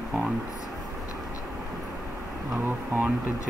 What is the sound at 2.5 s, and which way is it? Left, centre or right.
Speech, right.